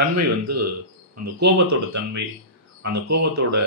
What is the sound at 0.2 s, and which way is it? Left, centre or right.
Speech, right.